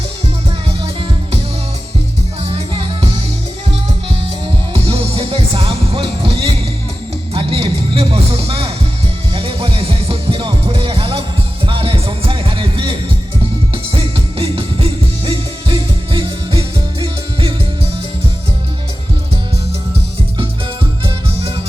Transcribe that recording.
ลูกศิษย์ทั้งสามคนผู้หญิง อันนี้ลืมเอาสุดมาก็เลยบ่ได้ใส่สุดพี่น้องผู้ใดอยากหารับมาได้สมชัยหาได้พี่ ฮิฮิฮิฮิฮิฮิฮิฮิฮิ